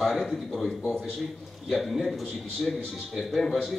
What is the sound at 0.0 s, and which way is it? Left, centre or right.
Speech, centre.